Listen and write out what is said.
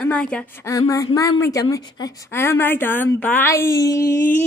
Bye.